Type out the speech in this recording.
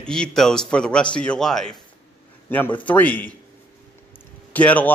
Eat those for the rest of your life. Number 3, get a